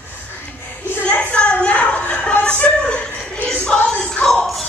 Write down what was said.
He's an exile now, but soon his father's corpse.